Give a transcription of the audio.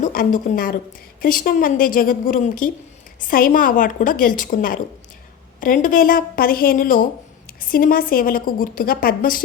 అందుకున్నారు. కృష్ణం వందే జగద్గురుంకి సైమా అవార్డు కూడా గెలుచుకున్నారు. 2015లో సినిమా సేవలకు గుర్తుగా పద్మశ్రీ.